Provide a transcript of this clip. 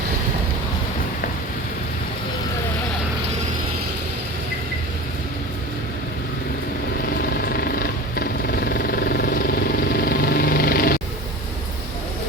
(no speech)